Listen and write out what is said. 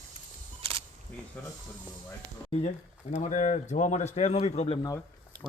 એ સરસ કરજો. થઈ જાય એના માટે જવા માટે સ્ટેરનો બી પ્રોબ્લેમ ના આવે.